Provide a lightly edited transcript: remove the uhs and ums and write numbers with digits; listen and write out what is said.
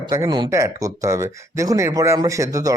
আপনাকে নুনটা অ্যাড করতে হবে। দেখুন, এরপরে আমরা সেদ্ধ।